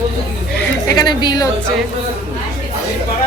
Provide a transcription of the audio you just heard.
এখানে বিল হচ্ছে।